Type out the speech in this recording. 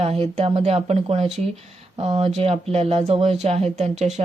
आहेत, त्यामध्ये आपण कोणाची जे आपल्याला जवळचे आहेत त्यांच्याशी.